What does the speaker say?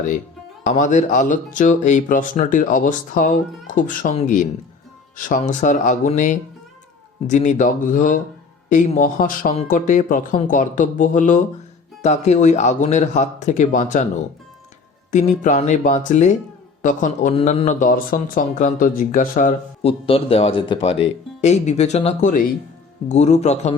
আমাদের আলোচ্য এই প্রশ্নটির অবস্থাও খুব সঙ্গীন। সংসার আগুনে যিনি দগ্ধ, এই মহাসংকটে প্রথম কর্তব্য হল তাকে ওই আগুনের হাত থেকে বাঁচানো। তিনি প্রাণে বাঁচলে তখন অন্যান্য দর্শন সংক্রান্ত জিজ্ঞাসার উত্তর দেওয়া যেতে পারে। এই বিবেচনা করেই গুরু প্রথমে।